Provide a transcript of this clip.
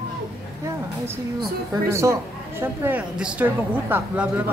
Yeah, ICU. So, syempre, disturb ang utak, blah, blah, blah.